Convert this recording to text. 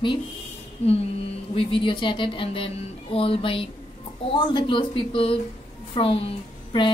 Me. We video chatted, and then all the close people from